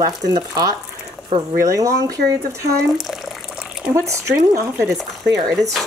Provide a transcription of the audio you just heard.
Left in the pot for really long periods of time. And what's streaming off it is clear. It is